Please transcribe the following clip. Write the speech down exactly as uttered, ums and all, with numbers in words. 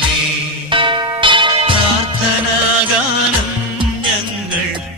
പ്രാർത്ഥനാഗാനം ഞങ്ങൾ.